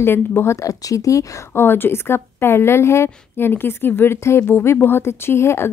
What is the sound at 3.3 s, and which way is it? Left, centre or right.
Speech, left.